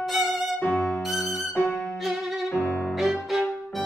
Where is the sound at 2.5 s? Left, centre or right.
Left.